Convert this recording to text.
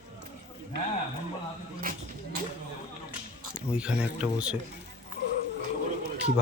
ওইখানে একটা বসে। কি।